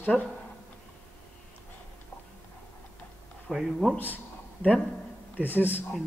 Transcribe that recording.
5 ohms. Then this is in